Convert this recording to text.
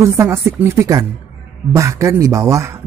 Sangat signifikan, bahkan di bawah.